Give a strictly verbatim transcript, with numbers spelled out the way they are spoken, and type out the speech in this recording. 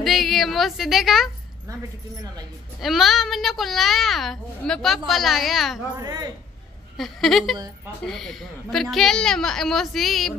देखिए मौसी देखा ना बेटी की मैं ना लाई। माँ मैंने को लाया, मैं पापा ला गया। फिर खेल ले मौसी।